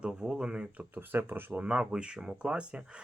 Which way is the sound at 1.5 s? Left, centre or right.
Right.